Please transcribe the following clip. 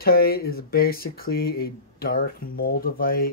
Is basically a dark Moldavite.